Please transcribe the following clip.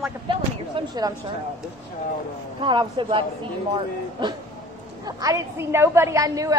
Like a felony or some shit, I'm sure. God, I was so glad to see you, Mark. I didn't see nobody I knew.